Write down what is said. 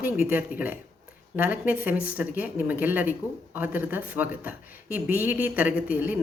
ವಿದ್ಯಾರ್ಥಿಗಳೇ, ನಾಲ್ಕನೇ ಸೆಮಿಸ್ಟರ್ಗೆ ನಿಮಗೆಲ್ಲರಿಗೂ ಆದರದ ಸ್ವಾಗತ. ಈ BEd ತರಗತಿಯಲ್ಲಿ.